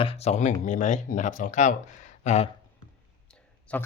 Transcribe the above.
21มีไหมนะครับ29